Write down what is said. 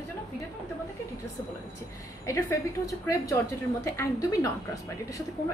জন্য ভিডিওটা আমি তোমাদেরকে ডিটেলসে বলে দিচ্ছি। এটার ফেব্রিকটা হচ্ছে ক্রেপ জর্জেটের মধ্যে, একদমই নন ট্রান্সপারেন্ট। এটার সাথে কোনো